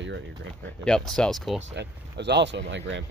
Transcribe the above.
You're at your grandparents. Yep, so that was cool. I was also at my grandparents.